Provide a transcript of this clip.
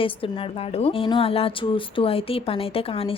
చేస్తున్నాడు వాడు. నేను అలా చూస్తూ అయితే ఈ పని అయితే.